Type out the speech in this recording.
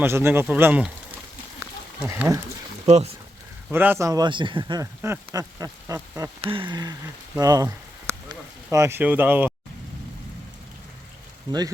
Ma żadnego problemu. Aha. To wracam właśnie. No, tak się udało. No i